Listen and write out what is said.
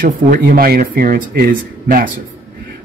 For EMI interference is massive.